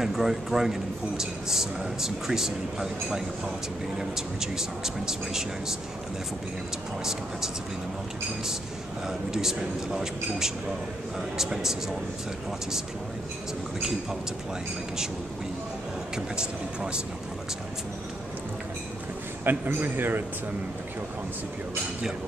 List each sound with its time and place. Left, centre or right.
0.0 s a man's voice: centre
9.3 s a man's voice: centre
16.3 s speech: centre
19.4 s a man's voice: right